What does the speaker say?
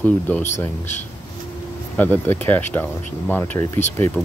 Include those things, the cash dollars, the monetary piece of paper.